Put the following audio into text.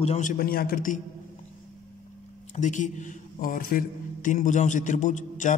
भुजाओं से बनी आकृति देखी, और फिर तीन भुजाओं से त्रिभुज, चार।